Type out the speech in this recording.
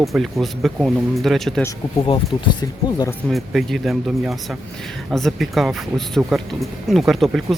Картопельку з беконом, до речі, теж купував тут в Сільпо. Зараз ми підійдемо до м'яса. Запікав ось цю картопельку.